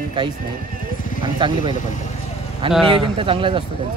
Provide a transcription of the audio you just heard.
काहीच नाही आणि चांगली बैल पळतात आणि नियोजन तर चांगलाच असतो त्यांचं.